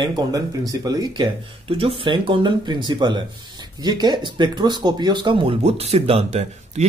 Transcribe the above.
Frank Condon principal है ये क्या है? तो जो Frank Condon principal है ये क्या है, स्पेक्ट्रोस्कोपी है, उसका मूलभूत सिद्धांत है। तो ये